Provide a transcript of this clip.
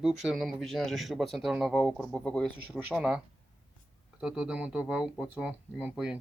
Był przede mną, bo widziałem, że śruba centralna wału korbowego jest już ruszona. Kto to demontował, po co, nie mam pojęcia.